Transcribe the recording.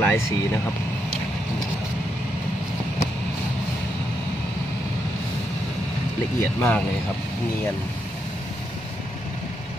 หลายสีนะครับ ละเอียดมากเลยครับเนียน